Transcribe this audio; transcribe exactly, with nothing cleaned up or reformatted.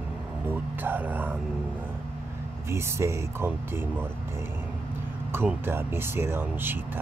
Nutran vise conte morte, cunta miseron.